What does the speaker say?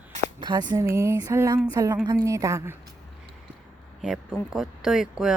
가슴이 설렁설렁합니다. 예쁜 꽃도 있고요.